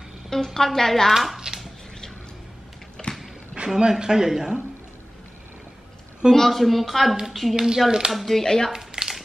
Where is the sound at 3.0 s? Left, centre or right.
Centre.